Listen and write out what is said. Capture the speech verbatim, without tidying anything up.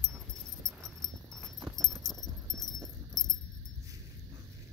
(no speech)